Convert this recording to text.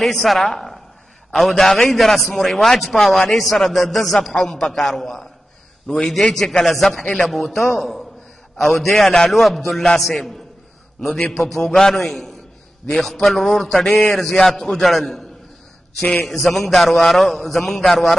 سره او د هغې د رسم و رواج په حوالې سره د ده ذبح هم پکار وه. نو وایي دی چې کله ذبحې له بوته او دی حلالو عبدالله صاحب، نو دې پپوګانو یې د خپل ورور ته ډېر زیات وژړل چې زمونږ دارواره.